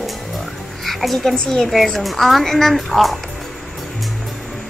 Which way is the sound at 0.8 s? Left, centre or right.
Centre.